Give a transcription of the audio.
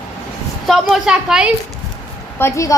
સમોસા ખાઈ પછી.